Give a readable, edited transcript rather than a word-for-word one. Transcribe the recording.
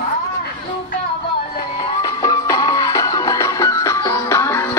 నువ్వు కావాలయ్యా.